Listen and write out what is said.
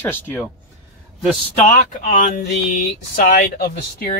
Interest you. The stalk on the side of the steering.